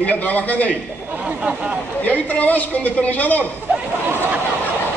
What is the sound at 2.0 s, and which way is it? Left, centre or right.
A man's voice, left.